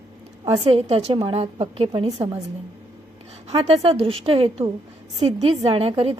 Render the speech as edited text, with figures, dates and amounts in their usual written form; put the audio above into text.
असे त्याचे मनात पक्केपणी समजले. हा त्याचा दृष्ट हेतू सिद्धीस जाण्याकरिता.